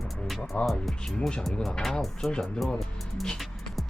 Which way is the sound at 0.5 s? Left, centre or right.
Left.